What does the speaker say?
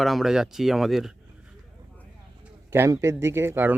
আমরা যাচ্ছি আমাদের ক্যাম্পের দিকে, কারণ।